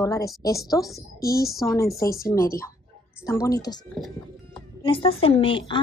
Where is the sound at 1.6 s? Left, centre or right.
Centre.